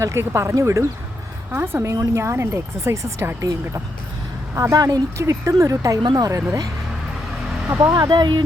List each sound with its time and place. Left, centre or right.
0.0 s speech: right
4.5 s speech: right
5.1 s speech: right
6.0 s speech: right
7.9 s speech: right